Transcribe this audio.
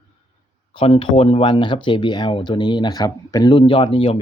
Control One นะครับ JBL ตัวนี้นะครับ เป็นรุ่นยอดนิยม